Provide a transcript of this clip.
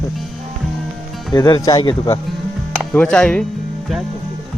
इधर चाय घे तुका. तुका चाय हवी?